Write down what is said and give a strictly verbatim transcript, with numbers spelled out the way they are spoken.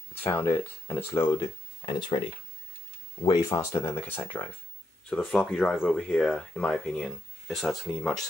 It's found it, and it's loaded, and it's ready. Way faster than the cassette drive. So the floppy drive over here, in my opinion, is certainly much